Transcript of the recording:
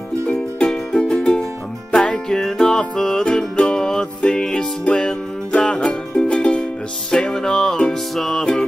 I'm banking off of the northeast wind. I'm sailing on summer.